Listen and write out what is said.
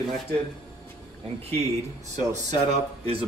Connected and keyed, so setup is